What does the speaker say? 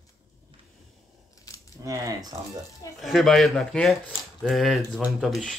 Nie, sądzę. Chyba jednak nie. Dzwoni tobie.